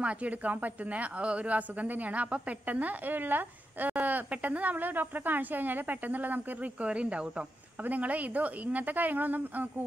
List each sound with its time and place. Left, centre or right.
0.0 s speech: right